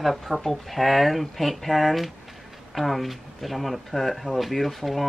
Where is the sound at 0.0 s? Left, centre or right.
Centre.